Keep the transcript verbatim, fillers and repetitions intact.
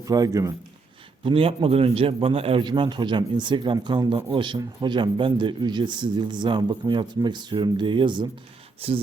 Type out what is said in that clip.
Toprağa gömün. Bunu yapmadan önce bana Ercüment Hocam Instagram kanalından ulaşın. Hocam ben de ücretsiz yıldızname bakımı yaptırmak istiyorum diye yazın. Siz